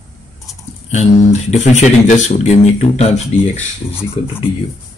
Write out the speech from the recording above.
And differentiating this would give me 2 times dx is equal to du.